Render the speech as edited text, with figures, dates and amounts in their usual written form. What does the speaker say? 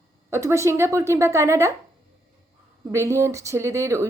অথবা সিঙ্গাপুর কিংবা Canada. Brilliant ছেলেদের ওই।